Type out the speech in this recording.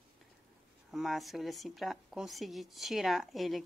Amasso ele assim pra conseguir tirar ele.